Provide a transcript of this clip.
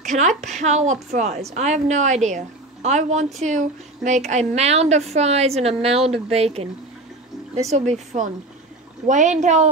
Can I pile up fries? I have no idea. I want to make a mound of fries and a mound of bacon. This will be fun. Wait until